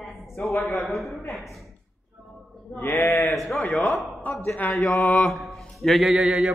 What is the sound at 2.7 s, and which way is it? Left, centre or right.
Speech, left.